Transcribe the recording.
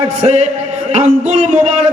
রাখছে, আঙ্গুল মোবারক।